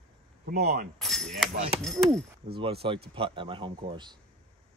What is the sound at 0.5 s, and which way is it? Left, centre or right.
Speech, right.